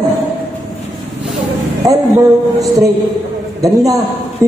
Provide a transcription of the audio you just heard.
Elbow straight. Ganina.